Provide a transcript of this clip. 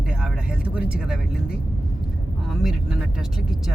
అంటే ఆవిడ హెల్త్ గురించి కదా వెళ్ళింది. మీరు నిన్న టెస్ట్లకి ఇచ్చారు.